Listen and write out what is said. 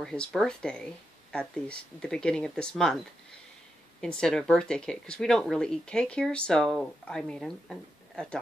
His birthday at the beginning of this month instead of a birthday cake, because we don't really eat cake here, so I made him a